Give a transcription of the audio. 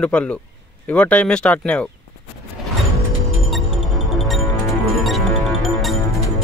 పళ్ళు. Your time start now.